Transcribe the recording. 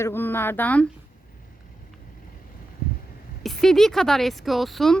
Bunlardan. İstediği kadar eski olsun.